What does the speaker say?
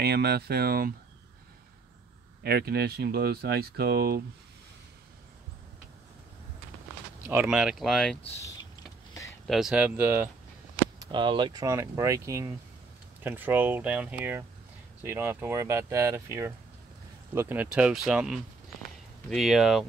AM, FM, air conditioning blows ice cold, automatic lights. Does have the electronic braking control down here, so you don't have to worry about that if you're looking to tow something. The